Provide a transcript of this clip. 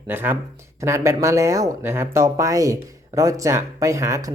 นะครับ ขนาดแบตมาแล้วนะครับ ต่อไปเราจะไปหาข